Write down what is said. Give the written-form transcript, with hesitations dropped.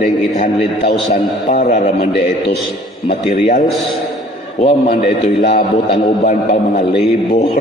800,000 para raman di itos materials. Wa man di ito'y labot ang uban pa mga labor.